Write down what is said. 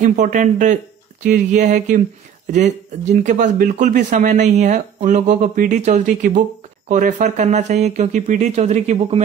Important चीज़ ये है कि जिनके पास बिल्कुल भी समय नहीं है उन लोगों को पीडी चौधरी की बुक को रेफर करना चाहिए, क्योंकि पीडी चौधरी की बुक में।